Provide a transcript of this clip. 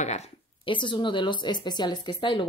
Este es uno de los especiales que está y lo